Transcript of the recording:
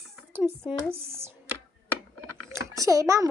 Kimsiniz? Şey, ben.